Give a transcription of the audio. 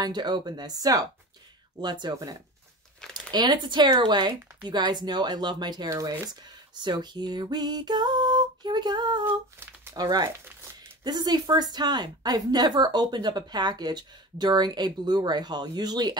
To open this. So let's open it. And it's a tearaway. You guys know I love my tearaways. So here we go. Here we go. All right. This is a first time. I've never opened up a package during a Blu-ray haul. Usually